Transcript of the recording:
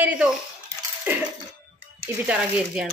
मेरी तो ये बेचारा गिर दिया।